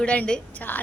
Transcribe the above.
చూడండి చాలా.